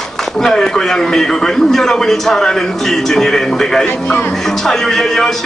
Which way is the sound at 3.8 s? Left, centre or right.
Left.